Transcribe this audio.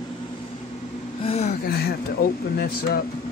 Oh, I'm gonna have to open this up.